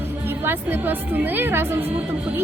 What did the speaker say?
І, власне, пластуни разом з гуртом.